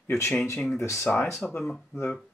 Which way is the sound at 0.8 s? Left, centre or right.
Left.